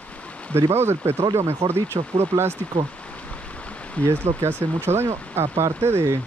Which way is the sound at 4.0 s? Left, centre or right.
Left.